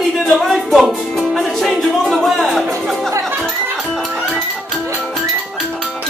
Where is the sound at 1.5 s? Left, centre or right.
Centre.